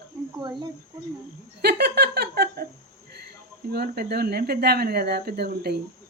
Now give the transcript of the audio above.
గోళ్ళు ఎక్కువ ఉన్నాయి. గోళ్ళు పెద్దగా ఉన్నాయి, పెద్ద ఆమెను కదా, పెద్దగా ఉంటాయి.